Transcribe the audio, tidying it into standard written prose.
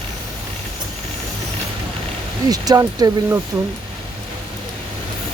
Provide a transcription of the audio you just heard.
Stand table নতুন।